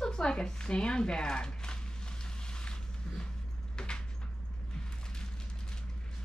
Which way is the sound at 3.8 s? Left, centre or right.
Centre.